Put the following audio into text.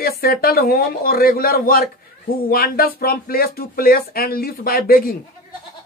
A settled home or regular work, who wanders from place to place and lives by begging.